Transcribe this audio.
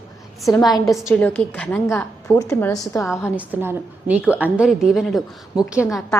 Cinema ఇండస్ట్రీలోకి ఘనంగా పూర్తి మనసుతో ఆహ్వానిస్తున్నాను. నీకు అందరి దీవెనలు, ముఖ్యంగా.